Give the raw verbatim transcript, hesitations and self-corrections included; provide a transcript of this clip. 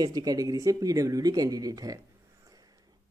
S T category से P W D candidate है।